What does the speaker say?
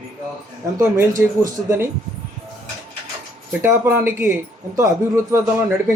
ఎంతో మేలు చేకూరుస్తుందని, పిఠాపురానికి ఎంతో అభివృద్ధి పథంలో నడిపి.